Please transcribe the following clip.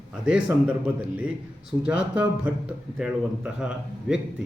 ಅದೇ ಸಂದರ್ಭದಲ್ಲಿ ಸುಜಾತ ಭಟ್ ಅಂತ ಹೇಳುವಂತಹ ವ್ಯಕ್ತಿ.